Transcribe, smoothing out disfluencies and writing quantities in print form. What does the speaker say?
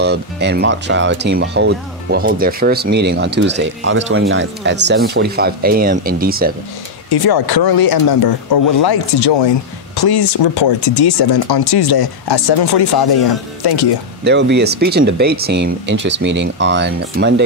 Club and mock trial team will hold their first meeting on Tuesday, August 29th at 7:45 a.m. in D7. If you are currently a member or would like to join, please report to D7 on Tuesday at 7:45 a.m. Thank you. There will be a speech and debate team interest meeting on Monday,